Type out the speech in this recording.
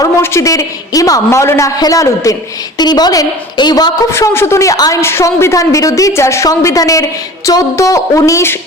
মসজিদের ইমাম মাওলানা হেলাল উদ্দিন। তিনি বলেন, এই ওয়াকফ সংশোধনী আইন সংবিধান বিরোধী, যা সংবিধানের 14, 19,